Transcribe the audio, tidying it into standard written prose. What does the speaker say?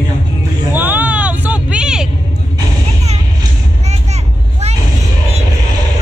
Wow, so big.